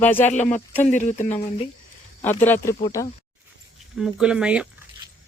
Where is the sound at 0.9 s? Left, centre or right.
Left.